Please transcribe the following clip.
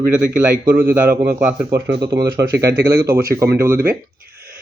ভিডিওতে কি লাইক করবে। যদি আরও কোনো ক্লাসের প্রশ্ন তো তোমাদের সরাসরি গাইড থেকে লাগে, তো অবশ্যই কমেন্টে বলে দিবে।